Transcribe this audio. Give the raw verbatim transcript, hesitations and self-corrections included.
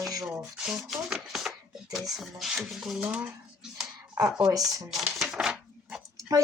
Жовтого. Десь вона тут була. А ось вона.